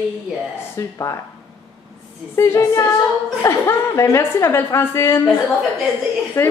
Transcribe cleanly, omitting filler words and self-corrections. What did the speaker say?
Super. C'est génial! Ben, merci, ma belle Francine. Ben, ça m'a fait plaisir. C'est